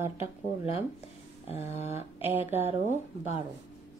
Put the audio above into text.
করলাম 11 12।